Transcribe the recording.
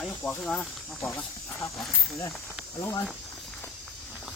ยกขวาขึ้นมานะเอาขวากันเอาขวาไปเลยเอาลงมา